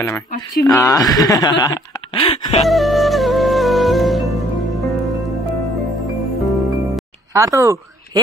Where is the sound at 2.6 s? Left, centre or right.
Centre.